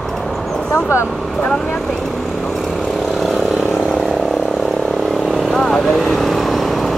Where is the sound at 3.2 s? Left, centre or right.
Centre.